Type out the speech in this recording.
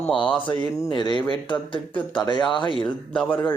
ஆசையின் நிறைவேற்றத்துக்கு தடையாக இருந்தவர்கள்.